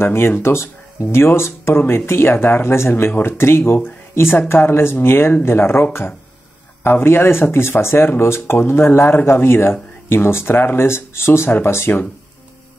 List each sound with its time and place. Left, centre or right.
0.0 s speech: left